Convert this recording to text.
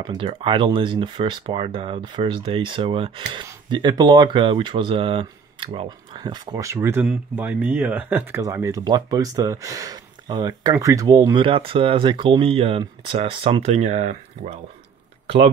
Their idleness in the first part, the first day. So the epilogue, which was, well, of course, written by me, because I made a blog post, Concrete Wall Murat, as they call me. It's something, well, club.